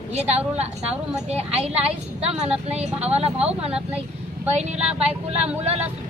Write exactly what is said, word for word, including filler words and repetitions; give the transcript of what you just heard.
हे दारूला दारूमध्ये आईला आई सुद्धा म्हणत नाही, भावाला भाऊ म्हणत नाही, बहिणीला, बायकोला, मुलाला सुद्धा.